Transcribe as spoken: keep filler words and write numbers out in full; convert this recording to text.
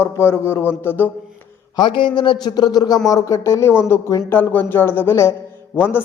ರೂಪಾಯಿವರೆಗೂ ಇರುವಂಥದ್ದು. ಹಾಗೆ ಇಂದಿನ ಚಿತ್ರದುರ್ಗ ಮಾರುಕಟ್ಟೆಯಲ್ಲಿ ಒಂದು ಕ್ವಿಂಟಾಲ್ ಗೊಂಜಾಳದ ಬೆಲೆ ಒಂದು.